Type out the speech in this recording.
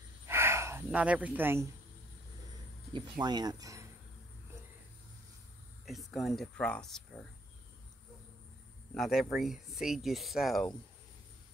Not everything you plant is going to prosper. Not every seed you sow.